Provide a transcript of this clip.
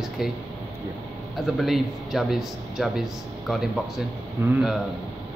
Is key. Yeah. As I believe jab is God in boxing.